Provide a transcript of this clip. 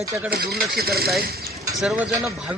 याच्याकडे दुर्लक्ष करत आहेत. सर्वजण भाविक.